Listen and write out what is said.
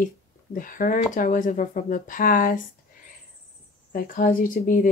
The hurt or whatever from the past that caused you to be